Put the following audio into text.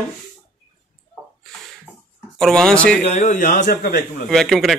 और वहां से जाएगा और यहाँ से आपका वैक्यूम कनेक्ट।